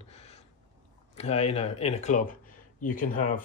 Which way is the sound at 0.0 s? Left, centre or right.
Centre.